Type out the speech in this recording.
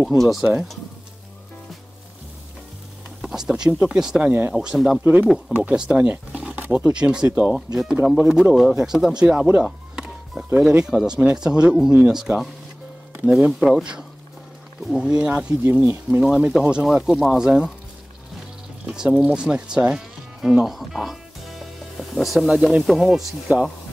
Bouchnu zase. A strčím to ke straně a už sem dám tu rybu, nebo ke straně. Otočím si to, že ty brambory budou, jo? Jak se tam přidá voda, tak to jede rychle. Zase mi nechce hořet uhlí dneska. Nevím proč. To uhlí je nějaký divný. Minule mi to hořelo jako blázen. Teď se mu moc nechce. No a takhle sem nadělím toho losíka.